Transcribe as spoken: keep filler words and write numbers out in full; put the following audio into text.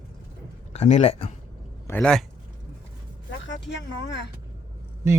คันนี้แหละ ไปเลย แล้วข้าวเที่ยงน้องอ่ะ นี่